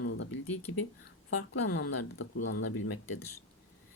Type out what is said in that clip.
Kullanılabildiği gibi farklı anlamlarda da kullanılabilmektedir.